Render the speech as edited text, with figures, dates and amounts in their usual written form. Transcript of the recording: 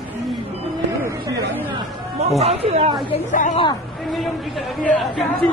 冇阻住啊！影相啊！